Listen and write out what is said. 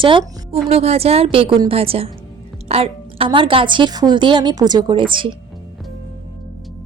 Chop, কুমড়ো ভাজা আর বেগুন ভাজা। আর আমার গাছের ফুল দিয়ে আমি পুজো করেছি।